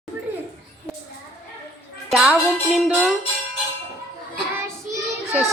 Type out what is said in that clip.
ಯಾವ ಗುಂಪು ನಿಮ್ಮದು?